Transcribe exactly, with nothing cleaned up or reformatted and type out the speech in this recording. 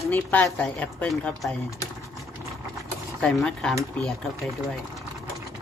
นี่ป้าใส่แอปเปิลเข้าไป ใส่มะขามเปียกเข้าไปด้วย